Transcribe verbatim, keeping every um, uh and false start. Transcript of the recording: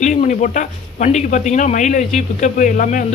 Clean பண்ணி போட்டால் வண்டிக்கு பார்த்தீங்கன்னா மைலேஜ், பிக்கப்பு எல்லாமே வந்து.